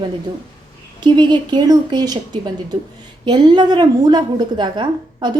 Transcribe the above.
ಬಂದಿದ್ದು, ಕಿವಿಗೆ ಕೇಳುವಿಕೆಯ ಶಕ್ತಿ ಬಂದಿದ್ದು, ಎಲ್ಲದರ ಮೂಲ ಹುಡುಕಿದಾಗ ಅದು.